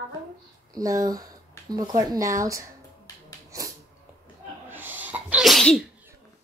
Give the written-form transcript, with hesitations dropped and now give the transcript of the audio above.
No, I'm recording now.